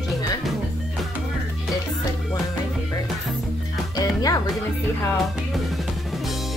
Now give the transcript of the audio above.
It's like one of my favorites. And yeah, we're gonna see how.